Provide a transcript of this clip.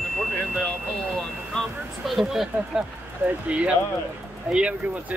In the whole conference, by the way. Thank you. You have a good one. Hey, you have a good one too.